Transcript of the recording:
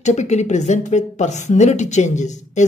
Typically present with personality changes.